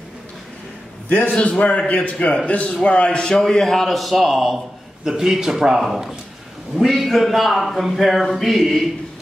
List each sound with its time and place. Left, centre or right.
1.0 s a man's voice: left
3.3 s speech: centre
5.0 s a man's voice: centre